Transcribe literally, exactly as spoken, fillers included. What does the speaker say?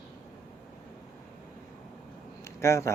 การรักษา